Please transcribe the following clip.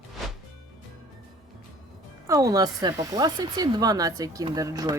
А у нас все по класиці: 12 Kinder Joy.